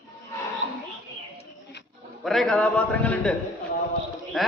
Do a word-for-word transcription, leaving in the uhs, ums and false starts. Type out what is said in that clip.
കുറേ കഥാപാത്രങ്ങളുണ്ട്. ഏ?